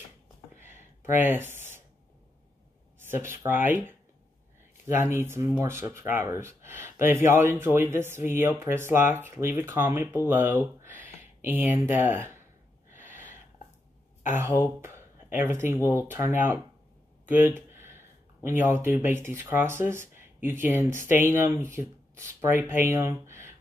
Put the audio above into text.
Press subscribe, because I need some more subscribers. But if y'all enjoyed this video, press like, leave a comment below, and I hope everything will turn out good when y'all do make these crosses. You can stain them, you can spray paint them.